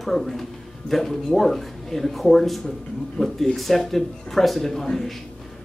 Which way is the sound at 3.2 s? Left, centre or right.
Left.